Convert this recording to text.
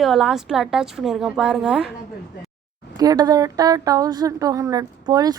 லாஸ்ட்டில் அட்டாச் பண்ணியிருக்கேன் பாருங்கள். கிட்டத்தட்ட 1200 போலீஸ்.